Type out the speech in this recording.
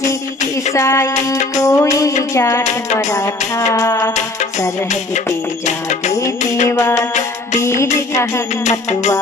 सिख ईसाई कोई जाट मराठा, सरहद पे जा देने वाला वीर था हिम्मत।